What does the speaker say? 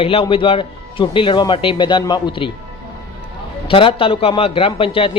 મહિલા ઉમેદવાર ચૂંટણી લડવા માટે મેદાનમાં ઉતરી. થરાદ તાલુકામાં ગ્રામ પંચાયતની.